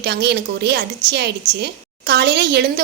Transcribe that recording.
எனக்கு ஒரே அதிர்ச்சி ஆயிடுச்சு. காலையில் எழுந்த.